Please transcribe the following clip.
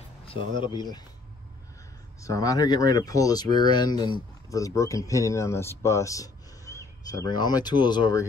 So that'll be the... So I'm out here getting ready to pull this rear end and for this broken pinion on this bus. So I bring all my tools over